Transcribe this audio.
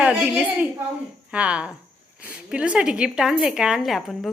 दिलीच नाही. हा, पिलूसाठी गिफ्ट आणले. काय आणले आपण बघू.